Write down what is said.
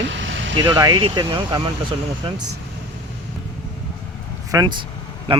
இதோட ஐடி தெரிஞ்சவங்க கமெண்ட்டில் சொல்லுங்கள் ஃப்ரெண்ட்ஸ். ஃப்ரெண்ட்ஸ், நம்ம.